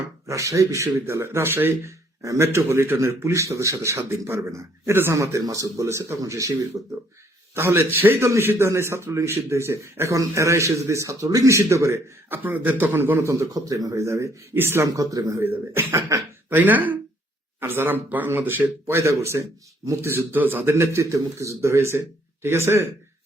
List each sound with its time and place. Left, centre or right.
0.3 s speech: right
7.5 s speech: right
12.3 s speech: right
14.5 s speech: right
14.8 s speech: right
15.4 s speech: right
16.5 s speech: right
18.9 s speech: right